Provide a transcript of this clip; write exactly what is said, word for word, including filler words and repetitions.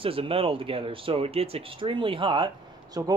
Pieces of metal together, so it gets extremely hot. So go